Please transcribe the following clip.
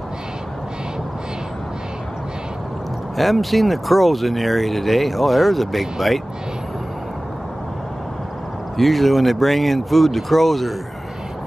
Haven't seen the crows in the area today. Oh, there's a big bite. Usually when they bring in food, the crows are